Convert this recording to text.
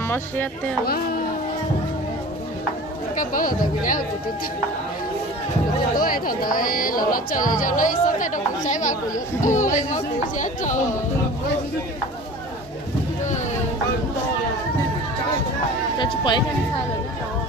Mob siab tiag. Koj paub tias kuv nyob kuv tus tub thằng ntawd lawv los tsaws lawv yog lawv ib xob thaij rau kuv saib mas kuv yuav tuag li mob kuv siab tso. Cov tsis pom ib co ntxhais lawm.